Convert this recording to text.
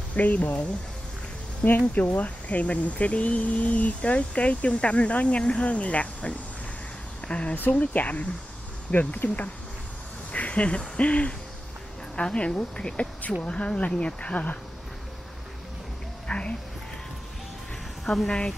Đi bộ ngang chùa thì mình sẽ đi tới cái trung tâm đó nhanh hơn là mình xuống cái trạm gần cái trung tâm. Ở Hàn Quốc thì ít chùa hơn là nhà thờ. Đấy. Hôm nay.